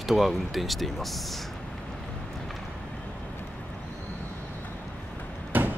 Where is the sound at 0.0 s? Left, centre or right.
Centre.